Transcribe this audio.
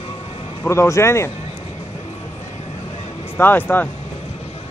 Продължение. Ставай, ставай.